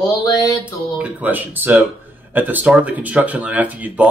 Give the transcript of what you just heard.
It? Or? Good question. So at the start of the construction loan, after you've bought